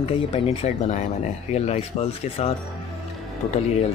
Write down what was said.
का ये pendant set बनाया मैंने real rice pearls के साथ, टोटली रियल।